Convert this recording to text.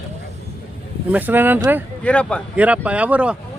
ನಿಮ್ಮ ಹೆಸರೇನನ್ರಿ? ಈರಪ್ಪ. ಈರಪ್ಪ, ಯಾವೂರು?